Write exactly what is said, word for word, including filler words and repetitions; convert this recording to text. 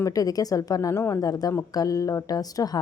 ಬಿಟ್ಟು ಇದಕ್ಕೆ ಸ್ವಲ್ಪ ನಾನು ಒಂದು ಅರ್ಧ ಮುಕ್ಕಾಲು ಲೋಟ ಅಷ್ಟು.